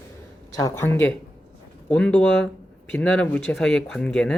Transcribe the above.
자, 관계. 온도와 빛나는 물체 사이의 관계는.